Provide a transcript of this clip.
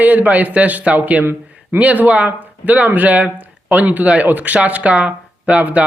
Yerba jest też całkiem niezła. Dodam, że oni tutaj od krzaczka, prawda,